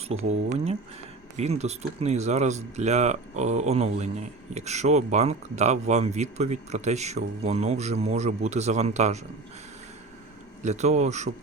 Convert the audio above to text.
Обслуговування. Він доступний зараз для оновлення, якщо банк дав вам відповідь про те, що воно вже може бути завантажено. Для того, щоб